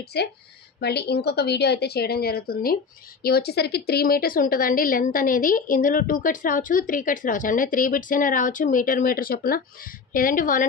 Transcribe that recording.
మళ్ళీ ఇంకొక వీడియో అయితే చేయడం జరుగుతుంది. ఇవి వచ్చేసరికి 3 మీటర్స్ ఉంటుందండి లెంత్ అనేది. ఇందులో 2 కట్స్ రావచ్చు, 3 కట్స్ రావచ్చు, అంటే 3 బిట్స్ అయినా రావచ్చు మీటర్ మీటర్ చొప్పున, లేదంటే 1.